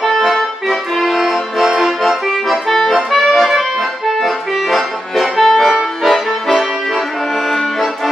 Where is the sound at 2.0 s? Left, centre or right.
Centre.